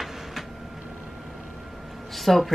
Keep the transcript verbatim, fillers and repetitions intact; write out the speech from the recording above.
So pretty.